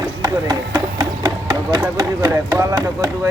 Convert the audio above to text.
কি করে? গতাগতি করে কোয়ালা। দুবাই।